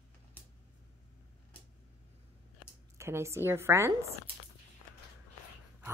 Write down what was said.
Can I see your friends?